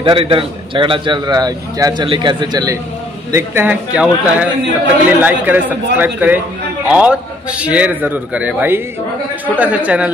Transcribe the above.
इधर इधर झगड़ा चल रहा है कि क्या चले कैसे चले, देखते हैं क्या होता है। तब तक के लिए लाइक करें, सब्सक्राइब करें और शेयर ज़रूर करें भाई। छोटा सा चैनल।